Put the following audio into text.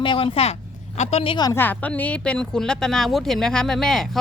แมวกันค่ะเอาต้นนี้ก่อนค่ะ ต้นนี้เป็นขุนรัตนาวุฒิเห็นไหมคะแม่แม่เขา